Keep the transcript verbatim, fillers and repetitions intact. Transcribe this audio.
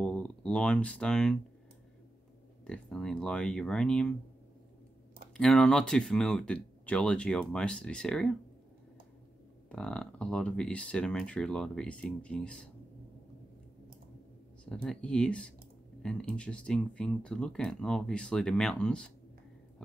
Limestone, definitely low uranium. And I'm not too familiar with the geology of most of this area, but a lot of it is sedimentary, a lot of it is igneous. So that is an interesting thing to look at. And obviously the mountains.